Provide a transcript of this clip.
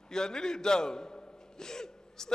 You are kneeling down.